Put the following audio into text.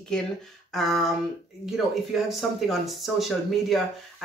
You know, if you have something on social media.